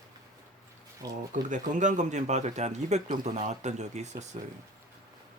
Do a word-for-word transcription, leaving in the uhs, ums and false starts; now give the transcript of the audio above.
어, 근데 건강검진 받을 때 한 이백 정도 나왔던 적이 있었어요.